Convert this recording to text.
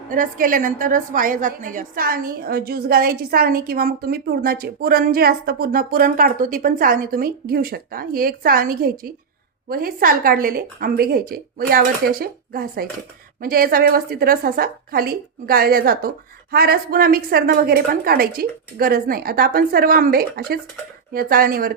रस केल्यानंतर रस वाया जात नाही जास्त. चाळणी, ज्यूस गाळायची चाळणी किंवा मग तुम्ही पुरणाची पुरण जे असतं, पूर्ण पुरण काढतो ती पण चाळणी तुम्ही घेऊ शकता. ही एक चाळणी घ्यायची व हे साल काढलेले आंबे घ्यायचे व यावरती असे घासायचे, म्हणजे याचा व्यवस्थित रस असा खाली गाळला जातो. हा रस पुन्हा मिक्सरनं वगैरे पण काढायची गरज नाही. आता आपण सर्व आंबे असेच या चाळणीवर.